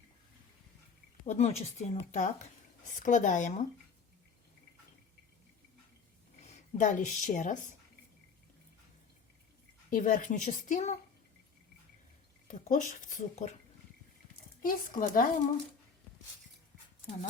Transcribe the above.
Одну частину так, складаємо. Далі ще раз. І верхню частину також в цукор. І складаємо на